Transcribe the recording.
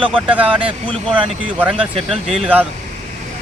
కొట్టగానే కూలిపోవడానికి Warangal central jail కాదు.